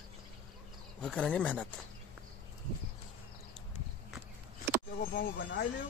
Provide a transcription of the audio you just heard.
वह करेंगे मेहनत। देखो बहू बनाए ले।